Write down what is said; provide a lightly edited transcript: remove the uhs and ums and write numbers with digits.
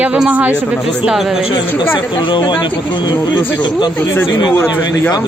Я вимагаю, щоб ви представили. Начальника сектору реагування патрульної поліції, капітан поліції Це він говорить, це ж не я вам.